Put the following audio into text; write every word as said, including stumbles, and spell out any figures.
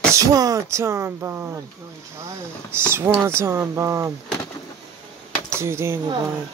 Swanton bomb. I'm really tired. Swanton bomb to Daniel Bryan.